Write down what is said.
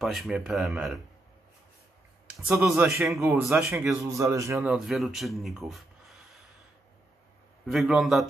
Paśmie PMR. Co do zasięgu, zasięg jest uzależniony od wielu czynników. Wygląda